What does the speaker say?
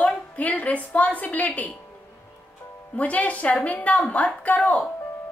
Don't feel responsibility. मुझे शर्मिंदा मत करो।